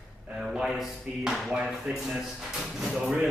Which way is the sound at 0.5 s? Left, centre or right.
Centre.